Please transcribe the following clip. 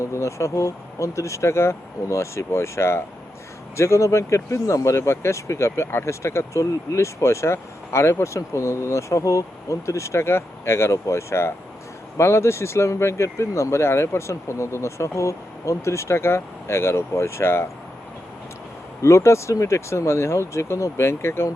প্রণোদনা সহ 29 টাকা 79 পয়সা। যে কোনো ব্যাংকের পিন নাম্বারে বা ক্যাশ পিক আপে 28 টাকা 40 পয়সা, 2.5% প্রণোদনা সহ 29 টাকা 11 পয়সা। বাংলাদেশ ইসলামী ব্যাংকের পিন নাম্বারে 2.5% প্রণোদনা সহ 29 টাকা 11 পয়সা। Lotus remit exchange money house, যে কোনো ব্যাংক অ্যাকাউন্ট।